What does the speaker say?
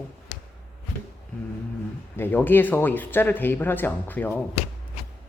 네, 여기에서 이 숫자를 대입을 하지 않고요.